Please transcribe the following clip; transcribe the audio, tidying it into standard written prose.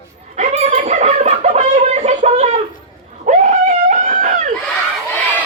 আমি আমার সাধারণ বক্তব্য এই বলে শেষ করলাম।